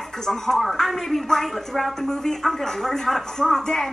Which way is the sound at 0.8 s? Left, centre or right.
Centre.